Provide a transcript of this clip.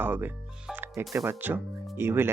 হবে। দেখতে পাচ্ছ ইউভি।